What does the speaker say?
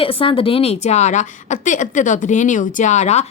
အစမ်းသတင်းတွေကြားရတာအသစ်အသစ်တော့သတင်းတွေကိုကြားရတာ။